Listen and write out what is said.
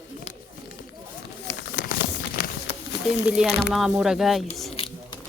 Ito yung bilihan ng mga mura, guys.